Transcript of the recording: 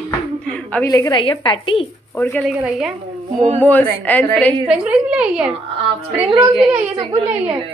अभी लेकर आई है पैटी, और क्या लेकर आई है? Momos and French fries भी ले आई है, स्प्रिंग रोल भी ले आई है, सब कुछ ले आई है।